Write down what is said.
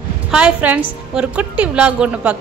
Hi friends, ஒரு குட்டி vlog ஒன்று.